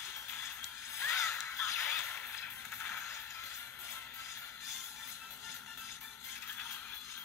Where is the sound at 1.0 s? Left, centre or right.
Left.